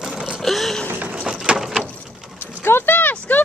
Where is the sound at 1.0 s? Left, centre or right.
Right.